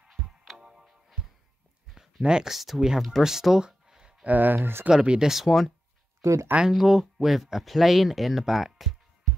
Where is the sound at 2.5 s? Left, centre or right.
Centre.